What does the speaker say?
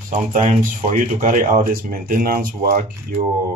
Sometimes for you to carry out this maintenance work, you